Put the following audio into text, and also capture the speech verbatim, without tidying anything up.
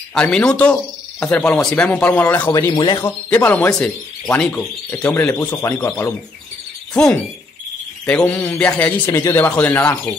Al minuto, hace el palomo. Si vemos un palomo a lo lejos venir muy lejos, ¿qué palomo es ese? Juanico. Este hombre le puso Juanico al palomo. ¡Fum! Pegó un viaje allí y se metió debajo del naranjo.